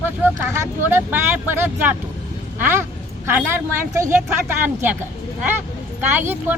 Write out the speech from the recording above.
हात जोडत पाया पडत जातो. हा, खाणार माणसं हेच हात आमच्याकडे. हा, काही.